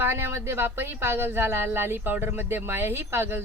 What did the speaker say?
पाहण्यामध्ये बापही पागल झाला, लाली पावडरमध्ये मायाही पागल.